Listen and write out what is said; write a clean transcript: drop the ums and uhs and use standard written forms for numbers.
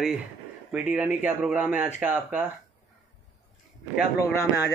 बेटी रानी, क्या प्रोग्राम है आज का आपका? क्या प्रोग्राम है आज?